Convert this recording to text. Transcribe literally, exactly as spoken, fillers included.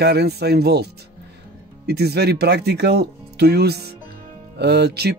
Currents are involved. It is very practical to use uh, cheap.